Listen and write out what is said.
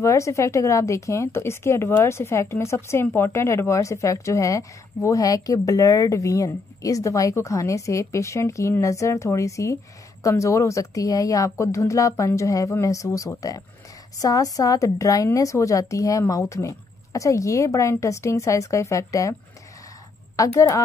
Adverse effect अगर आप देखें तो इसके एडवर्स इफेक्ट में सबसे important adverse effect जो है वो है कि ब्लर्ड विजन। इस दवाई को खाने से पेशेंट की नज़र थोड़ी सी कमज़ोर हो सकती है या आपको धुंधलापन जो है वो महसूस होता है। साथ साथ ड्राइनेस हो जाती है माउथ में। अच्छा, ये बड़ा इंटरेस्टिंग साइज़ का इफेक्ट है। अगर